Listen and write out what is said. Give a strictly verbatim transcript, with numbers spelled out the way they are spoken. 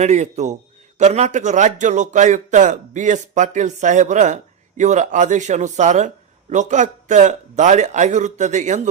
ನಡೆಯಿತು. ಕರ್ನಾಟಕ ರಾಜ್ಯ Lokayukta B S Patil ಸಾಹೇಬರ ಇವರ ಆದೇಶಾನುಸಾರ ಲೋಕಾಯುಕ್ತ ದಾಳಿ ಆಗಿರುತ್ತದೆ ಎಂದು.